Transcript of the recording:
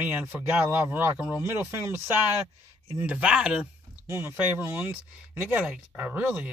For God Love and Rock and Roll, Middle Finger Messiah and Divider, one of my favorite ones. And they got a really